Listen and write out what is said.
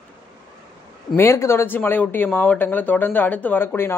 மேற்கு தொடர்ச்சி மலை ஒட்டிய மாவட்டங்களை தொடர்ந்து அடுத்து வரக்கூடிய